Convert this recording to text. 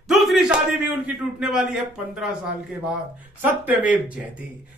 दूसरी शादी भी उनकी टूटने वाली है 15 साल के बाद। सत्यमेव जयते।